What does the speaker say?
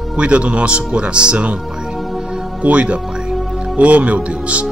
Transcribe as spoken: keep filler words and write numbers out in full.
Cuida do nosso coração, Pai. Cuida, Pai. Oh, meu Deus.